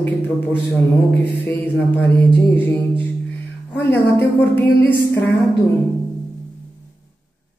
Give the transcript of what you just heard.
Que proporcionou, que fez na parede, hein, gente? Olha, ela tem o corpinho listrado.